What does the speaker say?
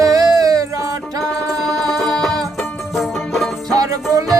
আঠা, ছাড় বলে।